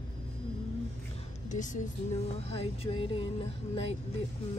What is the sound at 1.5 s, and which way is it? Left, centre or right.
Speech, left.